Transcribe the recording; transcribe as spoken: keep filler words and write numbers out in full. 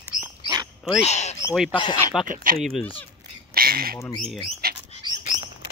Oi, oi, bucket, bucket fevers. Down the bottom here.